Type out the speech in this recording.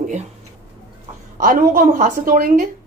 आलूओं को हम हाथ से तोड़ेंगे।